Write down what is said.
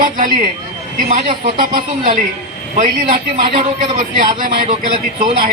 झाली आहे ती माझ्या स्वतःपासून झाली. पहिली लाठी माझ्या डोक्यात बसली, आजही माझ्या डोक्याला ती चोन आहे.